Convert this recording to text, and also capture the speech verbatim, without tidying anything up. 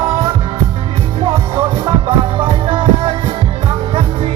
นที่ความสนมาบาดไปได้ นั่งแท็กซี่